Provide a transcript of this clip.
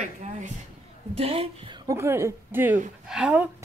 Alright guys, today we're going to do how